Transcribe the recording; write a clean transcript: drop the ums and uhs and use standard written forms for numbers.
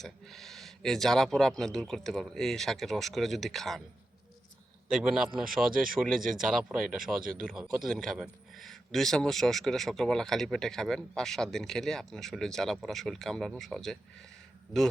এই জ্বালা পোড়া আপনার দূর করতে পারবেন। এই শাকের রস করে যদি খান, দেখবেন আপনার সহজে শরীরে যে জ্বালা পোড়া এটা সহজে দূর হবে। কতদিন খাবেন? 2 চামচ রস করে সকালবেলা খালি পেটে খাবেন। 5-7 দিন খেলে আপনার শরীরে জ্বালা পোড়া, শরীর কামড়ানো সহজে দূর।